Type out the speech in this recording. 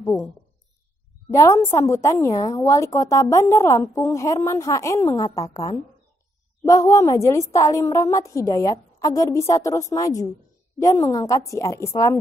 Dalam sambutannya, Wali Kota Bandar Lampung Herman HN mengatakan bahwa Majelis Taklim Rahmat Hidayat agar bisa terus maju dan mengangkat syiar Islam.